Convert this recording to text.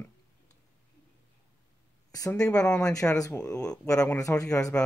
Something about online chat is what I want to talk to you guys about.